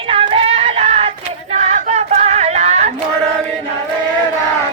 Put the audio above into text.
వేళ కృష్ణ గోపాల. మొరవిన వేరా.